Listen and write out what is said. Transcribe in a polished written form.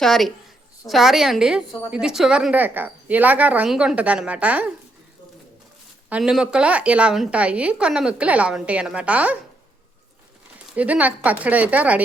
Sorry అండి, ఇది సువర్ణరేఖ. ఇలాగా రంగు ఉంటుంది అనమాట. అన్ని ముక్కలు ఇలా ఉంటాయి, కొన్ని ముక్కలు ఇలా ఉంటాయి అనమాట. ఇది నాకు పచ్చడి అయితే రెడీ.